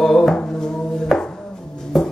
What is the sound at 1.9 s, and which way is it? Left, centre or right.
Music, centre.